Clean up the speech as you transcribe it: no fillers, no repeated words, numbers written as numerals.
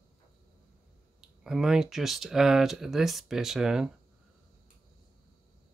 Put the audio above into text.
I might just add this bit in.